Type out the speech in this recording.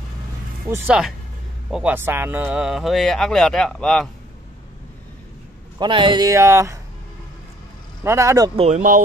Úi giời, có quả sàn hơi ác liệt đấy ạ. Vâng. Con này thì nó đã được đổi màu.